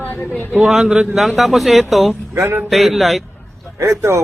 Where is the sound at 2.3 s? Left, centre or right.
Right.